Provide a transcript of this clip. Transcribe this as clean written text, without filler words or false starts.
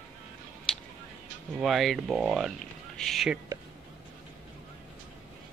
Wide ball, shit.